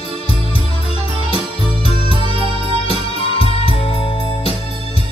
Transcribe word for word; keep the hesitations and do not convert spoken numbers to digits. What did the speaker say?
(no speech)